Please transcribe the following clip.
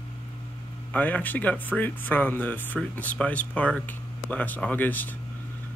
I actually got fruit from the Fruit and Spice Park last August.